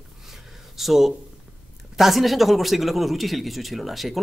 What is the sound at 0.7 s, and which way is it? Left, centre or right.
A man's voice, centre.